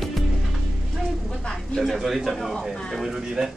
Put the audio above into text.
ไม่หูกระต่ายพี่ แต่ตัวนี้จับมือโอเคจับมือดูดีนะ